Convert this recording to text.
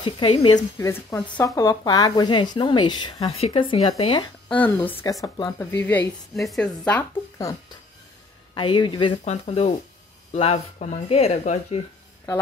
Fica aí mesmo, de vez em quando só coloco água, gente, não mexo. Fica assim, já tem anos que essa planta vive aí, nesse exato canto. Aí, de vez em quando, quando eu lavo com a mangueira, eu gosto de... Pra